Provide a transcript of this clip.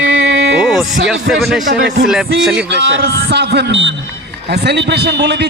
ও, CR7 এর celebration। Celebration বলে।